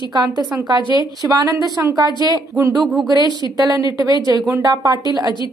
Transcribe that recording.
Shashikant Sankaje, Shivanand Shankaje, Gundu Ghugare, Sheetal Nitwe, Jaygonda Patil, Ajit.